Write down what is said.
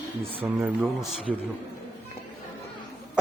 İnsanın evli olası geliyor.